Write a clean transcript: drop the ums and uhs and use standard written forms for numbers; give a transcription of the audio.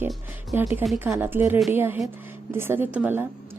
या ठिकाणी कानातले रेडी आहेत, दिसत आहेत तुम्हाला.